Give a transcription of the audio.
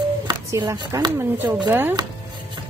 Silahkan mencoba.